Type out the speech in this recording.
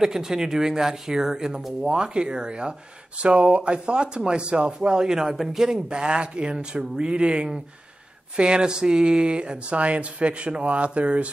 To continue doing that here in the Milwaukee area. So I thought to myself, well, you know, I've been getting back into reading fantasy and science fiction authors.